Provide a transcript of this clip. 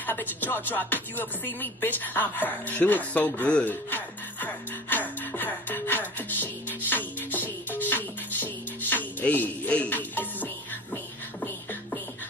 I bet your jaw drop if you ever see me, bitch. I'm her. She looks so good. Her, her, her, her, her. She. Hey, hey. It's me, me, me, me.